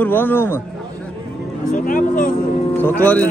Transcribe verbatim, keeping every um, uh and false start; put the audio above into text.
Bormi, yo'qmi? Sotamiz hozir. Sotib yuboring.